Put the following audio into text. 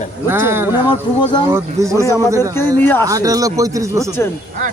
বুঝছেন? উনি আমার পূর্বজান, উনি আমাদেরকেই নিয়ে আসে, 35 বছর। বুঝছেন?